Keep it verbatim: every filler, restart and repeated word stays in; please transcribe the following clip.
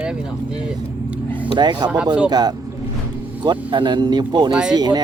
ได้พี่น้องที่ ผู้ใดขับมาเบิ่งกะ กดอันนั้นนิ้วโป้นิ้วชี้ให้แน่.